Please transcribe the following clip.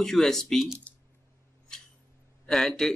USB, and